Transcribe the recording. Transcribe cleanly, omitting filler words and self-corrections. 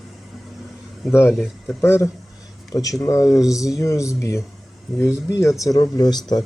Далі, тепер починаю з USB. USB я це роблю ось так.